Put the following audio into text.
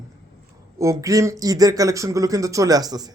অগ্রিম ঈদের কালেকশনগুলো কিন্তু চলে আসতেছে।